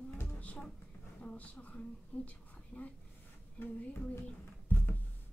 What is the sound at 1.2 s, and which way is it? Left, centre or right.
Speech, left.